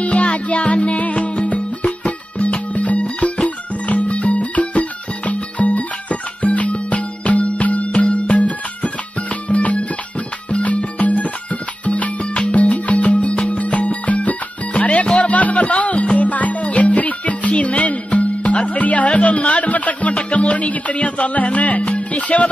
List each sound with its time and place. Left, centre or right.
0.0 s music: left